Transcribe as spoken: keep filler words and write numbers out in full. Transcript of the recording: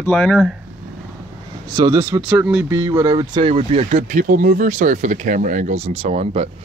Liner. So this would certainly be what I would say would be a good people mover. Sorry for the camera angles and so on, but.